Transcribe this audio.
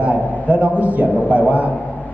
ได้ แล้วน้องก็เขียนลงไปว่า